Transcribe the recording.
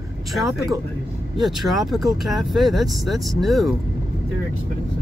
Tropical, yeah, Tropical Cafe. That's new. They're expensive.